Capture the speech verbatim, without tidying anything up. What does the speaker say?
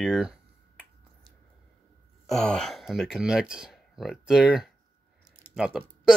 Here. Uh, and they connect right there. Not the best.